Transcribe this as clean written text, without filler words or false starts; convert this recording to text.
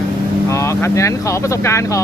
อ๋อครับงั้นขอประสบการณ์ของ